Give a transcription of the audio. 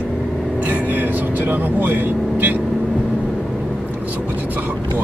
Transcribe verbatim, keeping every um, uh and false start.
えー、そちらの方へ行って即日発行。